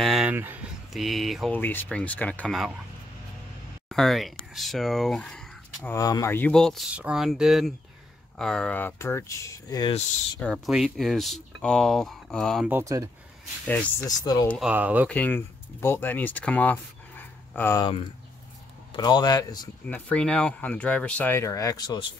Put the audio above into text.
And the whole leaf spring is gonna come out. All right, so our U-bolts are undid. Our perch is, our plate is all unbolted. There's this little locking bolt that needs to come off. But all that is free now. On the driver's side, our axle is